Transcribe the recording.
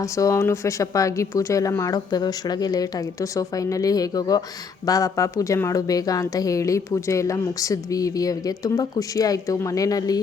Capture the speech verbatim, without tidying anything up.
So ಅವನು fresh up ಆಗಿ ಪೂಜೆ ಎಲ್ಲ ಮಾಡೋಕೆ ಬರೋಷ್ಟರೊಳಗೆ ಲೇಟ್ ಆಗಿತ್ತು. ಸೊ ಫೈನಲಿ ಹೇಗೋಗೋ ಬಾರಪ್ಪ ಪೂಜೆ ಮಾಡು ಬೇಗ ಅಂತ ಹೇಳಿ ಪೂಜೆ ಎಲ್ಲ ಮುಗಿಸಿದ್ವಿ ಹಿರಿಯರಿಗೆ. ತುಂಬ ಖುಷಿ ಆಯಿತು ಮನೆಯಲ್ಲಿ.